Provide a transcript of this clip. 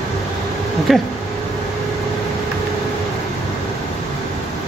Okay.